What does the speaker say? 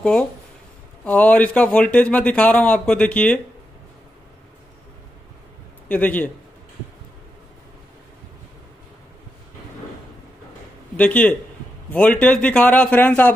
को। और इसका वोल्टेज मैं दिखा रहा हूँ आपको, देखिए ये देखिए, देखिए वोल्टेज दिखा रहा फ्रेंड्स, आप।